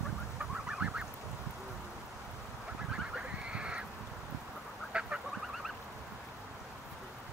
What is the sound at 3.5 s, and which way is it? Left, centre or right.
Crow, centre.